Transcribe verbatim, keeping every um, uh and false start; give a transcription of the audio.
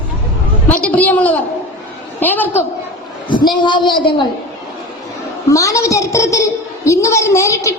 മറ്റ് പ്രിയമുള്ളവർ, ഏവർക്കും സ്നേഹാഭിവാദ്യങ്ങൾ. മാനവ ചരിത്രത്തിൽ ഇന്ന് വരെ നേരിട്ടിട്ട്.